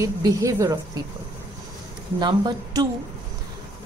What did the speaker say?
Behavior of people. Number two,